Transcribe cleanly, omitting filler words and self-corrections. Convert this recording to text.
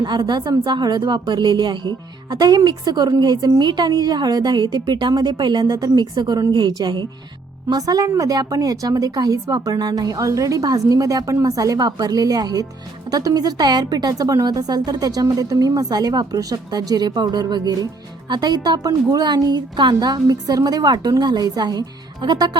अर्धा चमचा हळद वापरलेली आहे. आता हे मिक्स करून घ्यायचं. मीठ आणि जे हळद आहे ते पिठामध्ये पहिल्यांदा तर मिक्स करून घ्यायचे आहे. मसाल्यांमध्ये आपण याच्यामध्ये काहीच वापरणार नाही. ऑलरेडी भाजणीमध्ये आपण मसाले वापरलेले आहेत. आता तुम्ही जर तयार पिठाचं बनवत असाल तर त्याच्यामध्ये तुम्ही मसाले वापरू शकता, जिरे पावडर वगैरे. आता इथं आपण गूळ आणि कांदा मिक्सरमध्ये वाटून घालायचा आहे. आता.